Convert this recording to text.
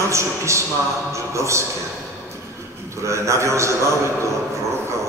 Pisma żydowskie, które nawiązywały do proroka.